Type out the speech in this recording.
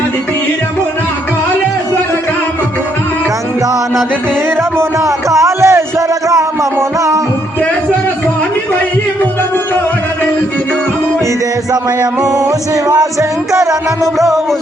నది తీరమున కాళేశ్వర గ్రామమున. గంగా నది తీరమున కాళేశ్వర గ్రామమున. ముక్తేశ్వర స్వామి వయ్యి ముదముతోడ వెలిసినావు. ఇదే సమయము శివ శంకర నను బ్రోవు.